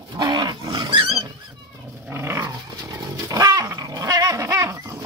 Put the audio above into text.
(no speech)